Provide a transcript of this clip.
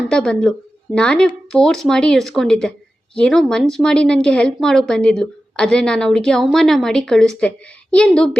ಅಂತ ಬಂದ್ಲು. ನಾನೇ ಫೋರ್ಸ್ ಮಾಡಿ ಇರಿಸ್ಕೊಂಡಿದ್ದೆ. ಏನೋ ಮನ್ಸು ಮಾಡಿ ನನಗೆ ಹೆಲ್ಪ್ ಮಾಡೋಕೆ ಬಂದಿದ್ಲು. ಆದರೆ ನಾನು ಅವಳಿಗೆ ಅವಮಾನ ಮಾಡಿ ಕಳಿಸ್ದೆ ಎಂದು.